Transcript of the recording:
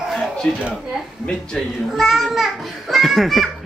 しーちゃん、めっちゃいいよ。